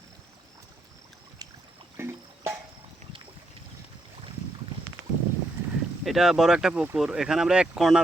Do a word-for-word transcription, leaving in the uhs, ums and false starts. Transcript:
এটা বড় একটা পুকুর, এখানে আমরা এক কর্নার।